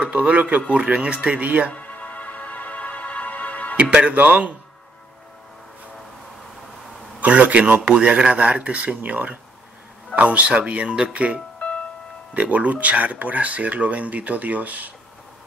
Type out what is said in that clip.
Todo lo que ocurrió en este día. Y perdón con lo que no pude agradarte, Señor, aun sabiendo que debo luchar por hacerlo, bendito Dios.